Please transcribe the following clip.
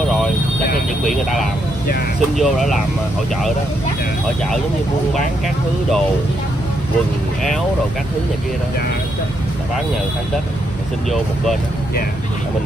Rồi chắc là chuẩn bị người ta làm. Xin vô để làm hội chợ đó. Hội chợ giống như buôn bán các thứ đồ quần áo đồ các thứ này kia đó. Là bán nhờ tháng Tết, xin vô một bên đó. Mình.